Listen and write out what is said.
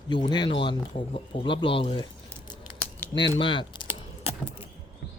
อยู่แน่นอนผมรับรองเลย แน่นมาก